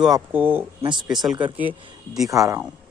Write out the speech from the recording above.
आपको मैं स्पेशल करके दिखा रहा हूँ।